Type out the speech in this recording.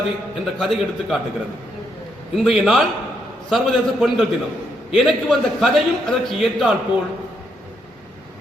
என்ற கதை எடுத்து காட்டுகிறது. இன்றைய நாள் சர்வதேச பெண்கள் தினம். எனக்கு வந்த கதையும் அதற்கு ஏற்றால் போல்.